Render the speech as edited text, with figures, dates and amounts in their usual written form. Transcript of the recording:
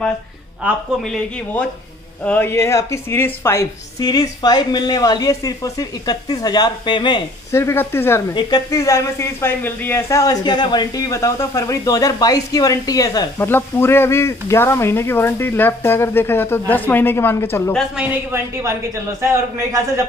पास आपको मिलेगी वॉच, ये है आपकी सीरीज 5। सीरीज 5 मिलने वाली है सिर्फ और सिर्फ 31,000 रुपये में। सिर्फ 31,000 में? 31,000 में सीरीज 5 मिल रही है सर। और इसकी अगर वारंटी भी बताऊं तो फरवरी 2022 की वारंटी है सर। मतलब पूरे अभी 11 महीने की वारंटी लेफ्ट है अगर देखा जाए तो, 10 महीने की मान के चल लो। 10 महीने की वारंटी मान के चलो सर। और मेरे ख्याल से जब